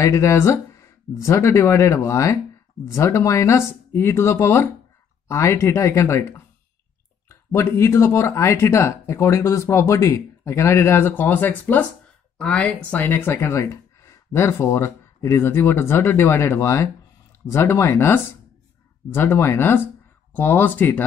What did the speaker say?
Write it as z divided by z minus e to the power I theta I can write. But e to the power I theta, according to this property, I can write it as a cos x plus I sin x I can write. Therefore, it is nothing but z divided by z minus cos theta.